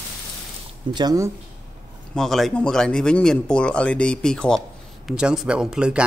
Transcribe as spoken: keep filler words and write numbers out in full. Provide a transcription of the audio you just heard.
អញ្ចឹងមកកន្លែងមកមើលកន្លែងនេះវិញមានអំពូល L E D ពីរគ្រាប់អញ្ចឹងសម្រាប់បំភ្លឺការ។